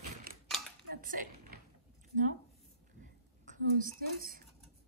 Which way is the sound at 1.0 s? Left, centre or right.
Right.